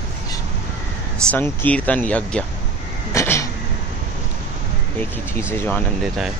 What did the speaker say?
संकीर्तन यज्ञ एक ही चीज़ है जो आनंद देता है।